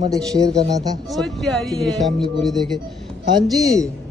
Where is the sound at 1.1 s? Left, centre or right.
Centre.